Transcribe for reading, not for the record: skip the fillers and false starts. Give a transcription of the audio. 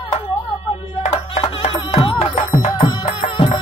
ஓ பன்னிரா.